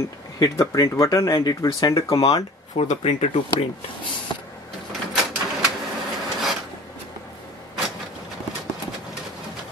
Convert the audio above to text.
Hit the print button and it will send a command for the printer to print.